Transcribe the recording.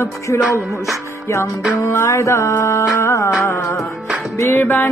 Kül olmuş yangınlarda. Bir ben.